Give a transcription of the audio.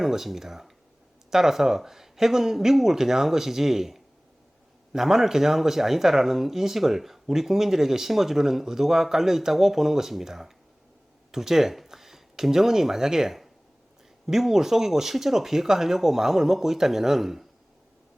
것입니다. 따라서 핵은 미국을 겨냥한 것이지 남한을 겨냥한 것이 아니다라는 인식을 우리 국민들에게 심어주려는 의도가 깔려 있다고 보는 것입니다. 둘째, 김정은이 만약에 미국을 속이고 실제로 비핵화하려고 마음을 먹고 있다면은